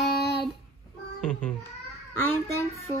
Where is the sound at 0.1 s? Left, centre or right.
Left.